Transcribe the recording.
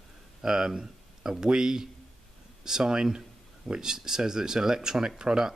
A WEEE sign which says that it's an electronic product.